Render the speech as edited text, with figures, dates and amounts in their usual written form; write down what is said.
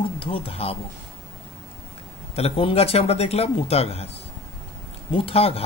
ঊর্ধ্বধাবক। তাহলে কোন গাছে আমরা দেখলাম? মুথা ঘাস, মুথা।